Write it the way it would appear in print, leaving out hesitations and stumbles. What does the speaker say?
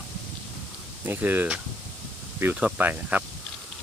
นี่คือ วิวทั่วไปนะครับ